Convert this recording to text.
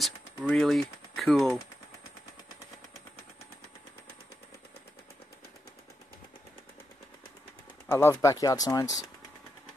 Really cool. I love backyard science.